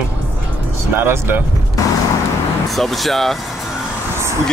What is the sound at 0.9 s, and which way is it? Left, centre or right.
Speech, right.